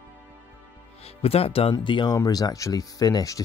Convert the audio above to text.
With that done, the armour is actually finished.